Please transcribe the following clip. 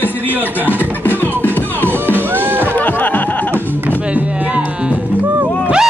Серьезно. Бля.